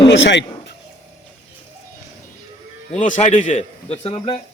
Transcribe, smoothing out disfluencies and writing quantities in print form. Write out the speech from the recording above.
59, 59 হয়েছে, দেখছেন আপনি?